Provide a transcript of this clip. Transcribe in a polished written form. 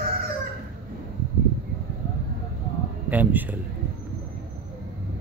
Emshel.